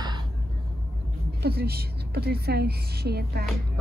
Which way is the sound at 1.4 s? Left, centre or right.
Right.